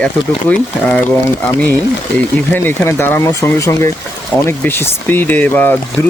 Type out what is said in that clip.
এতটুকুই। এবং আমি এই ইভেন এখানে দাঁড়ানোর সঙ্গে সঙ্গে অনেক বেশি স্পিডে বা দ্রুত।